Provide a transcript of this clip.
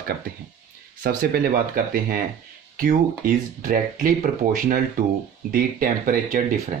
करते हैं। सबसे पहले बात करते हैं Q is directly proportional to the temperature difference.